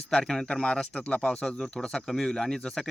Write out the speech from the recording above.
तारखेनंतर महाराष्ट्रातला पावसाचा जोर थोडासा कमी होईल आणि जसा काही.